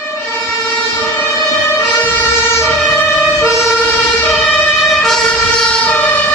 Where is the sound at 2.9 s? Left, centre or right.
Centre.